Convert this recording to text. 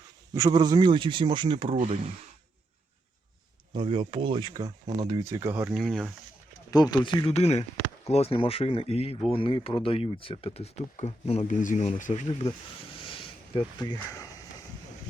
Ну, щоб ви розуміли, ті всі машини продані. Авіаполочка, вона, дивіться, яка гарнюня. Тобто в цій людини класні машини і вони продаються. П'ятиступка, ну, на бензин вона завжди буде п'яти.